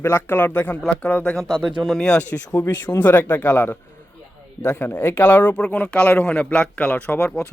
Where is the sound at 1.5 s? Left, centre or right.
Centre.